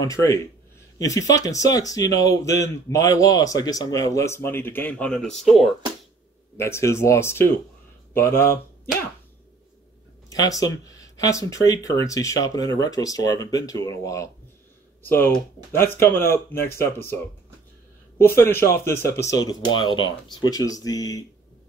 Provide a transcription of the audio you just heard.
Trade. If he fucking sucks, you know, then my loss. I guess I'm going to have less money to game hunt in the store. That's his loss too. But, yeah. Have some trade currency shopping in a retro store I haven't been to in a while. So that's coming up next episode. We'll finish off this episode with Wild Arms, which is the